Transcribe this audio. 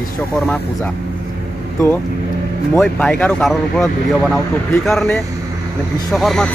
বিশ্বকৰ্মা পূজা। তো মই বাইক আৰু কাৰৰ ওপৰত ভিডিঅ' বনাওঁ, তো সেইকাৰণে মানে বিশ্বকৰ্মাত।